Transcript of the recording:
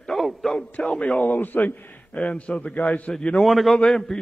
Don't tell me all those things. And so the guy said, you don't want to go there? And